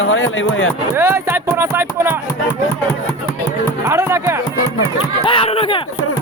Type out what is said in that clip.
এই চাইপো না, চাইপো না, আরে না কে, এই আরে না কে।